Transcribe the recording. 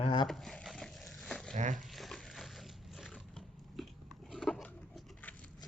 นะครับ นะ